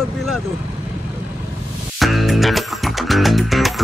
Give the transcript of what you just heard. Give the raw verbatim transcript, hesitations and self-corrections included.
Pila tuh.